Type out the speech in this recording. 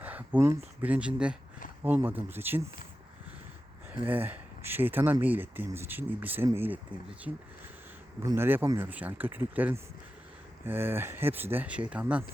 Bunun bilincinde olmadığımız için ve şeytana meyil ettiğimiz için, iblise meyil ettiğimiz için bunları yapamıyoruz. Yani kötülüklerin hepsi de şeytandan.